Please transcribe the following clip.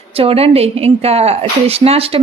చూడండి, ఇంకా కృష్ణాష్టమి.